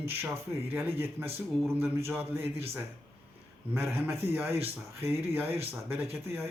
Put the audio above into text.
İnkişafı, irəli getməsi uğrunda mücadilə edirsə, mərhəməti yayırsa, xeyri yayırsa, bərəkəti yayırsa,